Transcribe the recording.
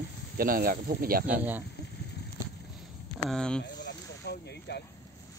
Cho nên là cái thuốc nó dợt hơn. Dạ.